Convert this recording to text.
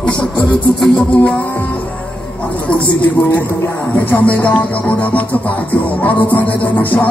Uşakları tutuyor bu. Artık bu. Mekân bela buna batı. Barut neden uşak.